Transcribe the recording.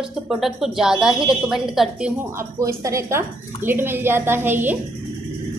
उसके प्रोडक्ट को ज़्यादा ही रिकमेंड करती हूँ। आपको इस तरह का लिड मिल जाता है ये।